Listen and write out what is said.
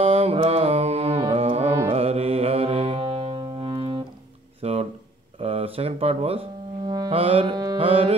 Ram Ram Hare Hare. So second part was Hare.